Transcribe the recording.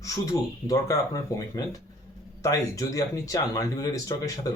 শুধু দরকার আপনার কমিটমেন্ট। তাই যদি আপনি চান মাল্টিব্যাগার স্টকের সাথে